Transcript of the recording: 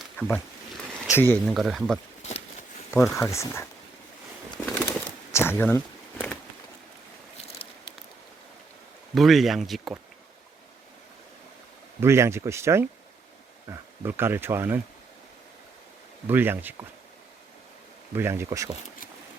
한번 주위에 있는 거를 한번 보도록 하겠습니다. 자, 이거는 물양지꽃. 물양지꽃이죠? 물가를 좋아하는 물양지꽃. 물양지꽃이고.